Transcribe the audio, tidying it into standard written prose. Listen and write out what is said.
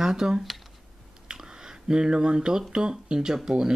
Nel 98 in Giappone.